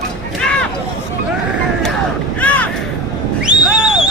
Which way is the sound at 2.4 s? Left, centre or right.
Centre.